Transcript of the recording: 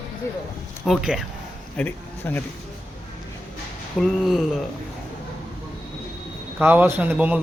01. Okay, అది సంగతి. Full కావాల్సిన బొమ్మలు.